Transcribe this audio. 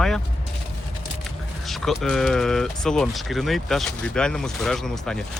Салон шкіряний теж в ідеальному збереженому стані.